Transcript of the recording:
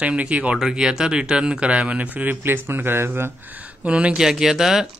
Time देखिए एक order किया था, रिटर्न कराया मैंने, फिर रिप्लेसमेंट कराया इसका। उन्होंने क्या किया था,